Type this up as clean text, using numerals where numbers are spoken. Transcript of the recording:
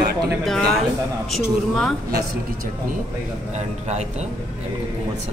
दाल, चूरमा, लहसुन की चटनी and raita and cucumber.